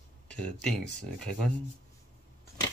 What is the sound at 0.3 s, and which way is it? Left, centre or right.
Speech, centre.